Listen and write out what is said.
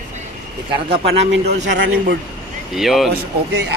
Ikarga pa namin doon sa running board. Yun. Tapos, okay.